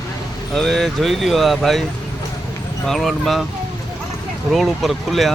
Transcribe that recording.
હવે જોઈ લ્યો, આ ભાઈ ભાણવડમાં રોડ ઉપર ખુલ્લે.